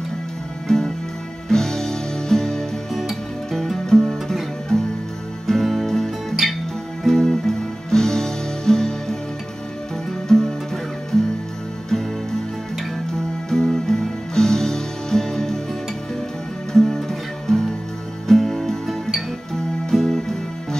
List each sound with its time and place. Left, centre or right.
0.7 s music: centre
2.9 s music: centre
5.5 s music: centre
10.2 s music: centre
13.5 s music: centre
16.7 s music: centre
18.3 s music: centre
19.5 s music: centre